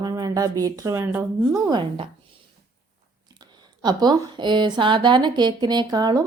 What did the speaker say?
വേണ്ട, ബീറ്റർ വേണ്ട, ഒന്നും വേണ്ട. അപ്പോൾ സാധാരണ കേക്കിനേക്കാളും.